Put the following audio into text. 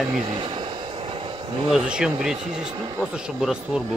Известь. Ну а зачем греть известь? Ну просто чтобы раствор был.